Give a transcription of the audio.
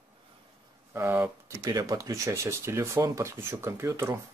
Теперь я подключаю сейчас телефон, подключу к компьютеру.